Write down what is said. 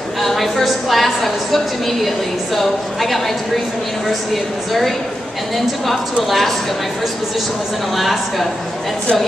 My first class, I was hooked immediately. So I got my degree from the University of Missouri and then took off to Alaska. My first position was in Alaska. And so,